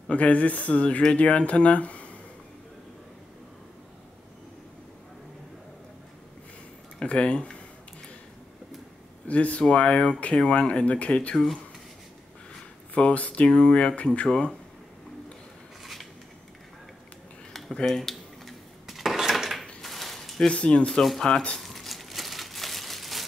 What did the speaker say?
Okay, this is radio antenna. Okay, this wire K1 and K2 for steering wheel control. Okay, this install part.